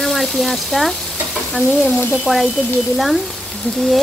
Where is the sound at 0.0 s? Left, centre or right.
Centre.